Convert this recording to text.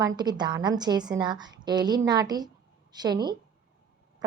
వంటివి దానం చేసిన ఏలినాటి శని.